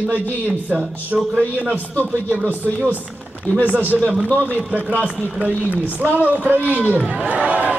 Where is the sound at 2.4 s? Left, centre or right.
Left.